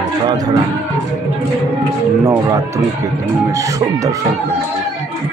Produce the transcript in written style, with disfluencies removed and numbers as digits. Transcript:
राधा रानी नवरात्रों के दिनों में शुभ दर्शन करें।